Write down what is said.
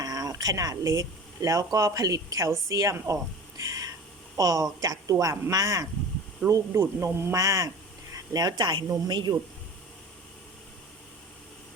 ขนาดเล็ก แล้วก็ผลิตแคลเซียมออกจากตัวมาก ลูกดูดนมมาก แล้วจ่ายนมไม่หยุด